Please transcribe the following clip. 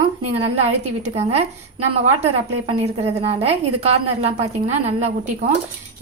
நீங்கள் நல்லா அழுத்தி விட்டுக்கோங்க. நம்ம வாட்டர் அப்ளை பண்ணியிருக்கிறதுனால இது கார்னர்லாம் பார்த்தீங்கன்னா நல்லா ஒட்டிக்கும்.